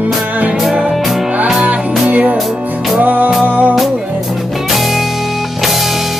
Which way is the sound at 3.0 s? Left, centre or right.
Right.